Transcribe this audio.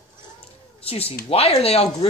Seriously, why are they all grouped?